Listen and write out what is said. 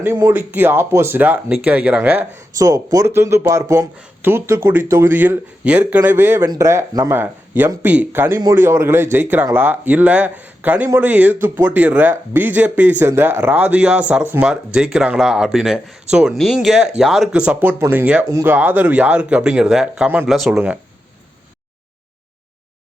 கனிமொழிக்கு ஆப்போசிட்டாக நிற்க வைக்கிறாங்க. ஸோ பொறுத்திருந்து பார்ப்போம். தூத்துக்குடி தொகுதியில் ஏற்கனவே வென்ற நம்ம எம்பி கனிமொழி அவர்களே ஜெயிக்கிறாங்களா, இல்லை கனிமொழியை எதிர்த்து போட்டியிடுற பிஜேபியை சேர்ந்த ராதிகா சரத்குமார் ஜெயிக்கிறாங்களா அப்படின்னு. ஸோ நீங்கள் யாருக்கு சப்போர்ட் பண்ணுவீங்க, உங்கள் ஆதரவு யாருக்கு அப்படிங்கிறத கமெண்ட்டில் சொல்லுங்கள்.